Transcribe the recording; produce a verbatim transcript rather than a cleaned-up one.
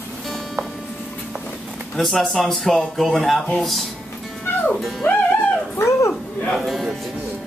And this last song's called Golden Apples. Woo! Yeah.